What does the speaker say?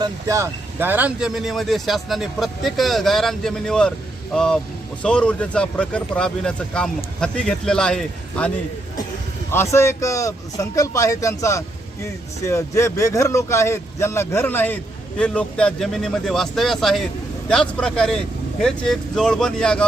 त्या गायरान जमिनीमध्ये शासनाने प्रत्येक गायरान जमिनीवर सौर ऊर्जेचा प्रकल्प राबविण्याचं काम हाती घेतलेलं आहे. आणि असं एक संकल्प आहे त्यांचा की जे बेघर लोक आहेत, ज्यांना घर नाहीत, ते लोक त्या जमिनीमध्ये वास्तव्यास आहेत. त्याच प्रकारे हेच एक जवळबन या गाव.